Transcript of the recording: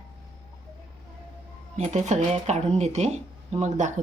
मी आता सगळे काढून घेते, मग दाखवते.